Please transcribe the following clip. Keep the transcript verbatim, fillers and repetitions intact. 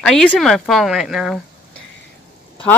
I'm using my phone right now.